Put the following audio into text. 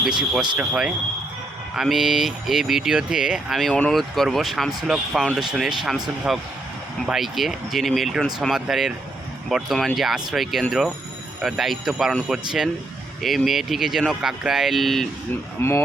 বেশি কষ্ট হয়। আমি এই ভিডিওতে আমি অনুরোধ করব শামসুল হক ফাউন্ডেশনের শামসুল হক ভাইকে, যিনি মিল্টন সমাদ্দারের বর্তমান যে আশ্রয় কেন্দ্র দায়িত্ব পালন করছেন, এই মেয়েটিকে যেন কাকরাইল।